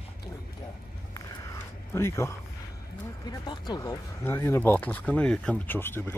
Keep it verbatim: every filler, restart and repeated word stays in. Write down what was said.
There you go. In a bottle, love. In a bottle. I know you can be trusted with.